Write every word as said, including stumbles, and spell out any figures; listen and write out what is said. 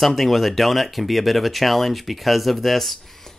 Something with a donut can be a bit of a challenge because of this.